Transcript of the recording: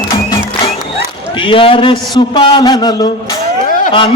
TRS పాలనలో.